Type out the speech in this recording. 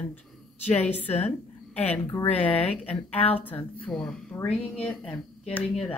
Jason and Greg and Alton for bringing it and getting it up.